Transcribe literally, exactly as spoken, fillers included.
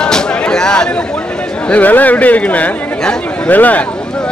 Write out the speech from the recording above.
விலை எப்படி இருக்குண்ணே? விலை?